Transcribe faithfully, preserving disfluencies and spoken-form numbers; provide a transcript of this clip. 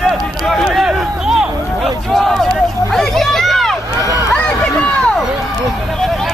Allez, Diego! Allez, Diego!